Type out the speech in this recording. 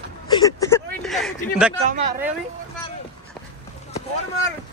धक्का मार रहे अभी।